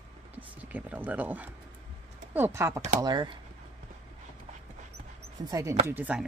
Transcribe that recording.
Just to give it a little pop of color, since I didn't do designer.